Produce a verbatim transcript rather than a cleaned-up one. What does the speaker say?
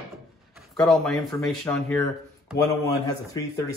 I've got all my information on here. one oh one has a three thirty.